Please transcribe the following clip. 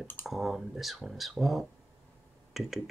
On this one as well.